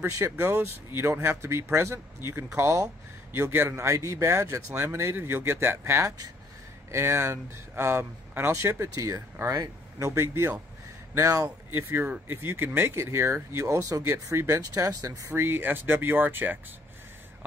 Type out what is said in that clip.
Membership goes, you don't have to be present. You can call. You'll get an ID badge that's laminated. You'll get that patch, and I'll ship it to you. All right, no big deal. Now, if you can make it here, you also get free bench tests and free SWR checks.